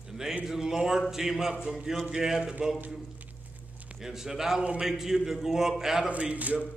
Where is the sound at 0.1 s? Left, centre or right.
Centre.